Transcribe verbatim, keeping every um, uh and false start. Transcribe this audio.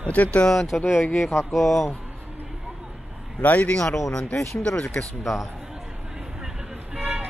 어쨌든 저도 여기 가끔 라이딩 하러 오는데 힘들어 죽겠습니다.